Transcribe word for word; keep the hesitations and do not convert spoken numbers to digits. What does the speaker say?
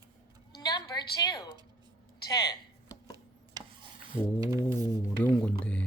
Number two. Ten. 오, 어려운 건데.